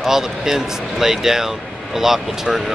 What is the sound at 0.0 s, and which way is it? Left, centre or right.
Speech, centre.